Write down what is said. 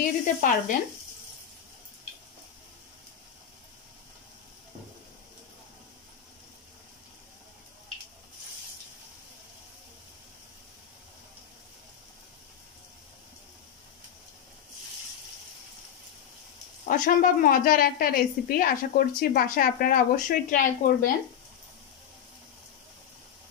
দিয়ে দিতে পারবেন। অসম্ভব মজার একটা রেসিপি, আশা করছি বাসায় আপনারা অবশ্যই ট্রাই করবেন।